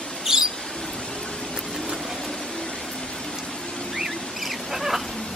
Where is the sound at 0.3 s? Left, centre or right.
Centre.